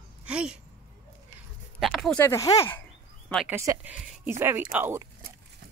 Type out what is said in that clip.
Hey, the apple's over here. Like I said, he's very old.